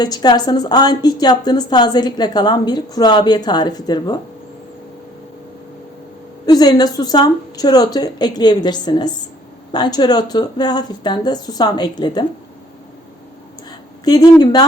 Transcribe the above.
Çıkarsanız aynı ilk yaptığınız tazelikle kalan bir kurabiye tarifidir bu. Üzerine susam, çöreotu ekleyebilirsiniz. Ben çöreotu ve hafiften de susam ekledim. Dediğim gibi ben